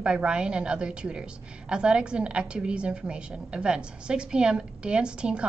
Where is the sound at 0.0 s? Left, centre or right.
Centre.